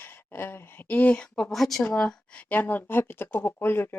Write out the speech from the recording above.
І побачила я на вебі такого кольору.